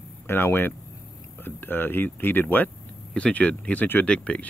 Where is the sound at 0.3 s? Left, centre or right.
Left.